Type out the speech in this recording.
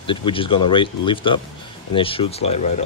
That we're just gonna lift up and it should slide right